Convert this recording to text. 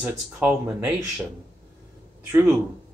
Its culmination through